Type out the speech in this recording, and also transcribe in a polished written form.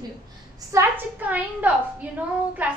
Such kind of, you know,